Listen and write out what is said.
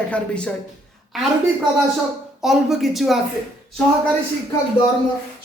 দেখার বিষয়। আরবি প্রভাষক অল্প কিছু আছে, সহকারী শিক্ষক ধর্ম।